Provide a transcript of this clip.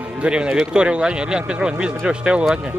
Григорьевна, Виктория Владимировна, Елена Петровна, Дмитрий Петрович, Стелла Владимировна.